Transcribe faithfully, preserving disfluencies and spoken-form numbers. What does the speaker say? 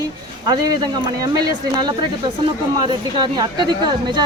అదేవిధంగా మన ఎమ్మెల్యే శ్రీ నల్లపరెడ్డి ప్రసన్న కుమార్ రెడ్డి గారిని అత్యధిక మెజారిటీ.